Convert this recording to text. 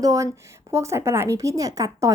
โดนพวกสัตว์ประหลาดมีพิษเนี่ยกัดต่อย